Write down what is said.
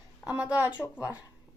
Ama daha çok var.